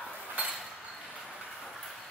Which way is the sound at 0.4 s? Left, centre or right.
Right.